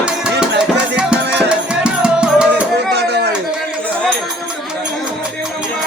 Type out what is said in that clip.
నేను నచ్చ తిట్టాను కదా. ఎప్పుడు పాట పాడు.